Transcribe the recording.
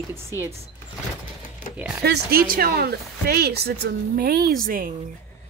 You can see it's, yeah. His detail on the face, it's amazing.